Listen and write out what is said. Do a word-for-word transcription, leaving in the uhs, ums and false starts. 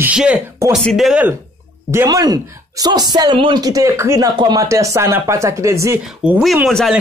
Considéré. Gen moun, son sel moun ki te ekri nan komantè sa nan pati ki te di, oui, mondial.